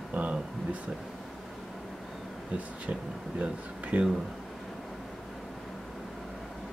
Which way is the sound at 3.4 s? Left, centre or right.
Right.